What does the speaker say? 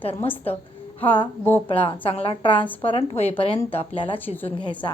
तर मस्त हा भोपळा चांगला ट्रान्सपरंट होईपर्यंत आपल्याला शिजून घ्यायचा.